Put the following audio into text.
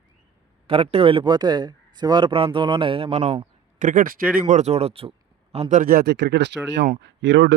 కరెక్ట్గా వెళ్ళిపోతే శివారు ప్రాంతంలోనే మనం క్రికెట్ స్టేడియం కూడా చూడొచ్చు. అంతర్జాతీయ క్రికెట్ స్టేడియం ఈ రోడ్డు.